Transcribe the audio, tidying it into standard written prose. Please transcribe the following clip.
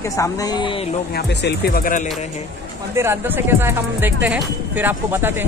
के सामने ही लोग यहाँ पे सेल्फी वगैरह ले रहे हैं। मंदिर अंदर से कैसा है हम देखते हैं, फिर आपको बताते हैं।